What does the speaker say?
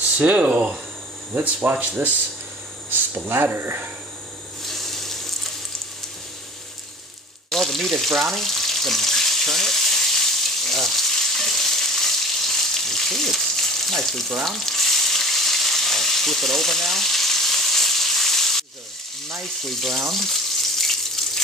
So let's watch this splatter. Well, the meat is browning. I'm going to turn it. You see, it's nicely browned. I'll flip it over now. These are nicely browned.